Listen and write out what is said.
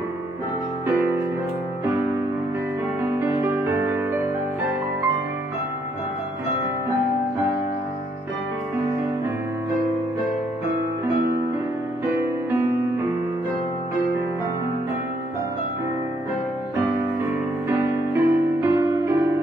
(no speech)